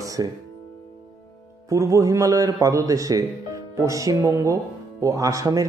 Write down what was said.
পূর্ব হিমালয়ের পাদদেশে পশ্চিমবঙ্গ ও আসামের।